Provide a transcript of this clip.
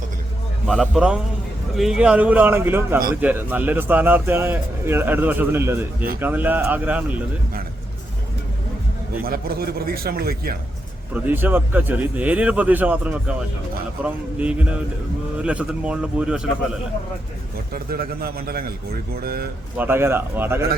മലപ്പുറം ലീഗിന് അനുകൂലമാണെങ്കിലും ഞങ്ങൾ നല്ലൊരു സ്ഥാനാർത്ഥിയാണ് ഇടതുപക്ഷത്തിനുള്ളത്. ജയിക്കാന്നുള്ള ആഗ്രഹമാണുള്ളത്. ആണ്. അപ്പൊ മലപ്പുറത്ത് ഒരു പ്രതീക്ഷ നമ്മൾ വെക്കുകയാണ്. പ്രതീക്ഷ വെക്ക, ചെറിയ നേരിയൊരു പ്രതീക്ഷ മാത്രം വെക്കാൻ പറ്റുള്ളൂ. മലപ്പുറം ലീഗിന് 1 ലക്ഷത്തിന് മുകളിൽ ഭൂരിപക്ഷം സ്ഥലമല്ലേ. തൊട്ടടുത്ത് കിടക്കുന്ന മണ്ഡലങ്ങൾ കോഴിക്കോട്, വടകര.